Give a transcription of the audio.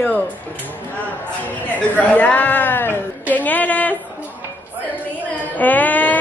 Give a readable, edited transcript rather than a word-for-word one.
Yes. ¿Quién eres? Selena.